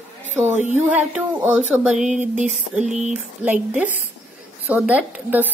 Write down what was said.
So you have to also bury this leaf like this so that the